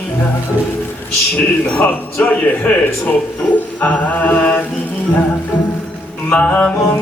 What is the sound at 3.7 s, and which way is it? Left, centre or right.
Music, left.